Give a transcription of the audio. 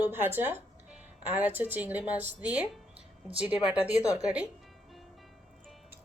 ভাজা, আর আছে চিংড়ি মাছ দিয়ে জিরে বাটা দিয়ে তরকারি।